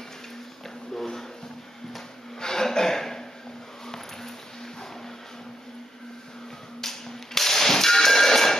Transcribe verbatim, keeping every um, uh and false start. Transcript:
Los.